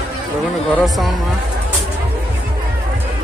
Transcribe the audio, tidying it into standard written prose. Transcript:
ଦେଖୁନ୍, ଘରର ସାଉଣ୍ଡ ମା।